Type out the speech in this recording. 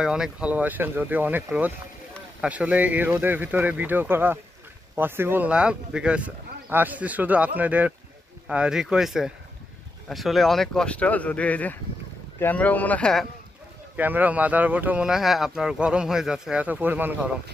অনেক ভালোবাসেন, যদিও অনেক রোদ। আসলে এই রোদের ভিতরে ভিডিও করা পসিবল না, because আসছি শুধু আপনাদের রিকোয়েস্টে। আসলে অনেক কষ্ট, যদি এই যে ক্যামেরাও মনে হয়, ক্যামেরা মাদারবোর্ডও মনে হয় আপনার গরম হয়ে যাচ্ছে, এত পরিমাণ গরম।